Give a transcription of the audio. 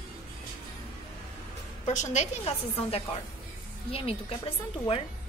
Përshëndetje nga Sezon Dekor. Jemi duke prezantuar.